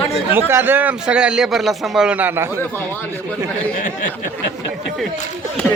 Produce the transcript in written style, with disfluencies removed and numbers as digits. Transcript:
मुकादम सगळ्या लेबरला सांभाळून आणा. अरे बाबा, लेबर नाही.